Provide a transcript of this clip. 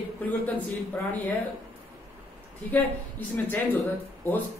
परिवर्तनशील प्राणी है, ठीक है, इसमें चेंज हो।